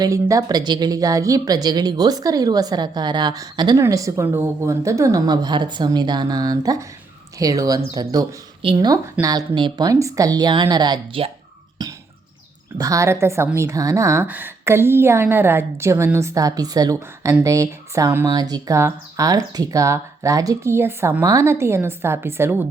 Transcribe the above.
ಪ್ರಜೆಗಳಿಗಾಗಿ, ಪ್ರಜೆಗಳಿಗೋಸ್ಕರ ಇರುವ ಸರಕಾರ, ಅದನ್ನು ನಡೆಸಿಕೊಂಡು ಹೋಗುವಂಥದ್ದು ನಮ್ಮ ಭಾರತ ಸಂವಿಧಾನ ಅಂತ ಹೇಳುವಂಥದ್ದು. ಇನ್ನು ನಾಲ್ಕನೇ ಪಾಯಿಂಟ್ಸ್, ಕಲ್ಯಾಣ ರಾಜ್ಯ. ಭಾರತ ಸಂವಿಧಾನ ಕಲ್ಯಾಣ ರಾಜ್ಯವನ್ನು ಸ್ಥಾಪಿಸಲು, ಅಂದರೆ ಸಾಮಾಜಿಕ, ಆರ್ಥಿಕ, ರಾಜಕೀಯ ಸಮಾನತೆಯನ್ನು ಸ್ಥಾಪಿಸಲು.